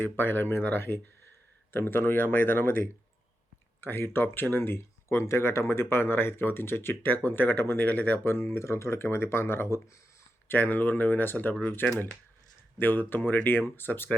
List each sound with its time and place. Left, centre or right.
0.0 s speech: left
10.5 s speech: left